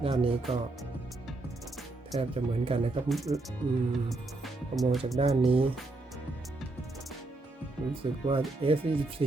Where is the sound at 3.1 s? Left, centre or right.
Centre.